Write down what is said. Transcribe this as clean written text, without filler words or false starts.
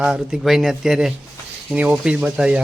આ ઋતિકભાઈને અત્યારે એની ઓફિસ બતાવી.